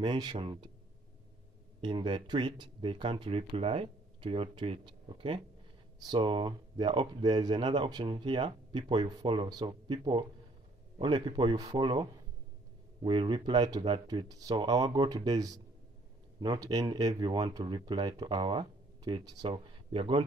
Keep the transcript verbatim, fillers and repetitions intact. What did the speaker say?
Mentioned in the tweet, they can't reply to your tweet. Okay, so there, op there is another option here, people you follow. So people, only people you follow will reply to that tweet. So our goal today is not any everyone to reply to our tweet. So we are going